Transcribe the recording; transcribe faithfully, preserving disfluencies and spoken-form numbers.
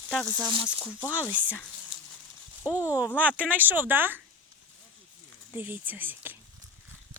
Так замаскувалися. О, Влад, ти знайшов, да? Дивіться, ось які.